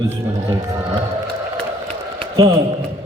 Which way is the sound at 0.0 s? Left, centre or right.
Centre.